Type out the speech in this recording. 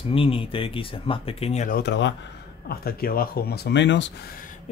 Mini ITX, es más pequeña, la otra va hasta aquí abajo más o menos.